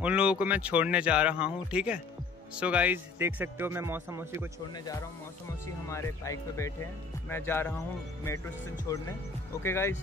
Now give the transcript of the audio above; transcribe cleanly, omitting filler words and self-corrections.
उन लोगों को मैं छोड़ने जा रहा हूँ, ठीक है। सो गाइज देख सकते हो मैं मौसा मौसी को छोड़ने जा रहा हूँ। मौसा मौसी हमारे बाइक पे बैठे हैं, मैं जा रहा हूँ मेट्रो स्टेशन छोड़ने। Okay guys.